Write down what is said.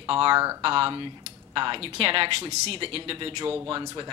Are you can't actually see the individual ones without.